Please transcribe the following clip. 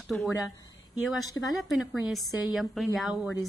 Cultura. E eu acho que vale a pena conhecer e ampliar o horizonte.